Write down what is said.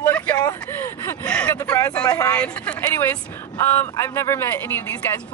Look, y'all, got the fries on my head. Anyways, I've never met any of these guys before.